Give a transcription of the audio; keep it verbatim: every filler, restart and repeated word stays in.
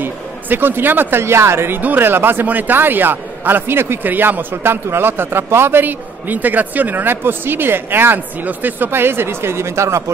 Se continuiamo a tagliare, ridurre la base monetaria, alla fine qui creiamo soltanto una lotta tra poveri, l'integrazione non è possibile e anzi lo stesso paese rischia di diventare una